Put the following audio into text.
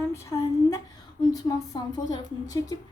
Halinde unutmazsam fotoğrafını çekip.